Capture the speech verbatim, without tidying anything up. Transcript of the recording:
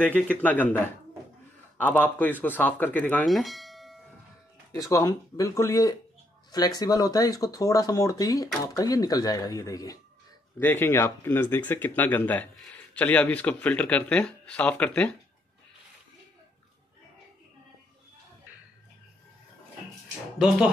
देखिए कितना गंदा है। अब आपको इसको साफ करके दिखाएंगे। इसको हम बिल्कुल, ये फ्लेक्सिबल होता है, इसको थोड़ा सा मोड़ते ही आपका ये निकल जाएगा। ये देखिए, देखेंगे आप नज़दीक से कितना गंदा है। चलिए अभी इसको फिल्टर करते हैं, साफ करते हैं। दोस्तों।